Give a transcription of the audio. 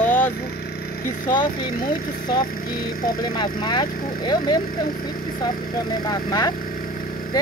Que sofre, muito sofre de problema asmático. Eu mesmo tenho um filho que sofre de problema asmático.